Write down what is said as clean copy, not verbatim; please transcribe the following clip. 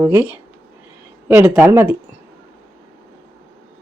തൂകി എടുത്താൽ മതി.